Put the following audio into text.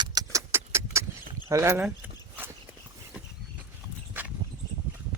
હાલ હાલ હાલ.